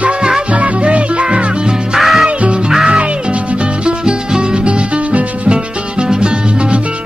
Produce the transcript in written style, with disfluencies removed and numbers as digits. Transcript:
Está rajando la cuica! ¡Ay! ¡Ay!